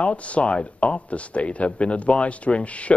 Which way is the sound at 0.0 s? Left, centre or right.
Left.